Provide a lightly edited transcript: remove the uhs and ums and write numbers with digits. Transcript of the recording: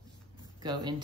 Go into